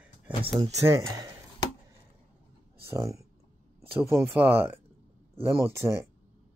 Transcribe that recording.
And some tint. Some 2.5 limo tint.